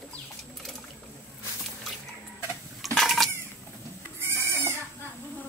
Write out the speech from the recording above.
(no speech)